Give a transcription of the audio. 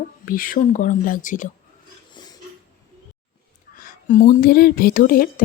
ভীষণ গরম লাগছিল। মন্দিরের ভেতরের।